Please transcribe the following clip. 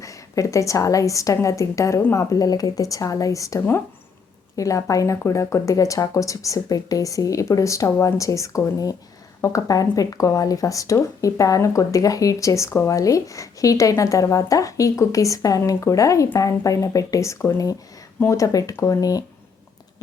పెడితే చాలా ఇష్టంగా తింటారు. మా పిల్లలకైతే చాలా ఇష్టము. ఇలా పైన కూడా కొద్దిగా చాకో చిప్స్ పెట్టేసి ఇప్పుడు స్టవ్ ఆన్ చేసుకొని ఒక ప్యాన్ పెట్టుకోవాలి. ఫస్ట్ ఈ ప్యాన్ కొద్దిగా హీట్ చేసుకోవాలి. హీట్ అయిన తర్వాత ఈ కుకీస్ ప్యాన్ని కూడా ఈ ప్యాన్ పైన పెట్టేసుకొని మూత పెట్టుకొని.